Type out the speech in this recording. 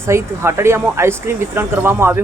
સહિત હાટડિયામાં આઈસ્ક્રીમ વિતરણ કરવામાં આવ્યું.